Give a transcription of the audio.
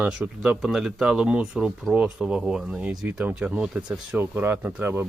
Що туди поналітало мусору просто вагон. І звідти тягнути це все акуратно треба.